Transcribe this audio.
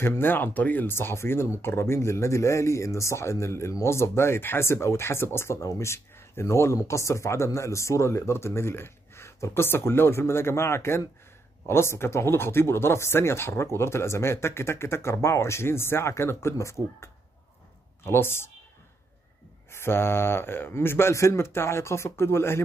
فهمناه عن طريق الصحفيين المقربين للنادي الأهلي ان الموظف ده يتحاسب أو اتحاسب أصلا أو مشي، لأن هو اللي مقصر في عدم نقل الصورة لإدارة النادي الأهلي. فالقصة كلها والفيلم ده يا جماعة كان خلاص، كابتن محمود الخطيب والإدارة في ثانية اتحركوا، إدارة الأزمات تك تك تك 24 ساعة كان القيد مفكوك خلاص. فمش بقى الفيلم بتاع إيقاف القيد والأهلي.